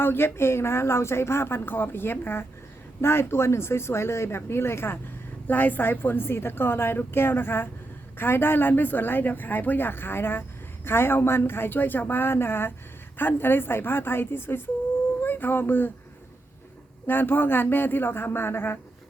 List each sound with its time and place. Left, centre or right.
0.0 s speech: left
5.5 s speech: left
17.1 s speech: left